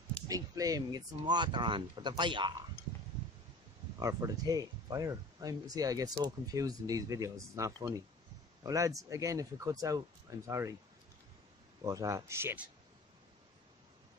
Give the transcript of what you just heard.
Big flame, get some water on for the fire. Or for the tea. Fire. I get so confused in these videos, it's not funny. Now lads, again, if it cuts out, I'm sorry. But shit.